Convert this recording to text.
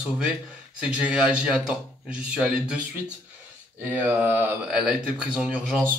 Sauvé, c'est que j'ai réagi à temps. J'y suis allé de suite et elle a été prise en urgence.